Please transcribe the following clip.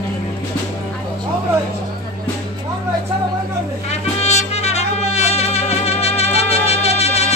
Vámonos, echamos.